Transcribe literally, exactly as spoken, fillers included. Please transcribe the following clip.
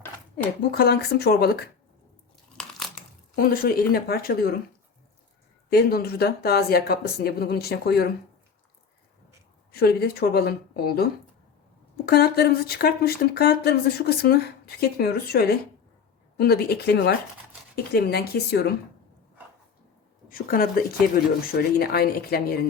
Evet, bu kalan kısım çorbalık. Onu da şöyle elimle parçalıyorum. Derin dondurucuda daha az yer kaplasın diye bunu bunun içine koyuyorum. Şöyle bir de çorbalım oldu. Bu kanatlarımızı çıkartmıştım. Kanatlarımızın şu kısmını tüketmiyoruz. Şöyle. Bunda bir eklemi var. Ekleminden kesiyorum. Şu kanadı da ikiye bölüyorum şöyle. Yine aynı eklem yerinde.